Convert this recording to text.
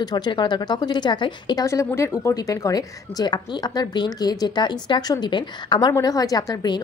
ঝরঝরে করা দরকার, তখন যদি চা খাই, এটা আসলে মুডের উপর ডিপেন্ড করে যে আপনি আপনার ব্রেনকে যেটা ইনস্ট্রাকশন দিবেন। আমার মনে হয় যে আপনার ব্রেন